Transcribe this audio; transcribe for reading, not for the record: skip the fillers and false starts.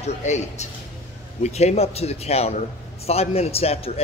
8. We came up to the counter 5 minutes after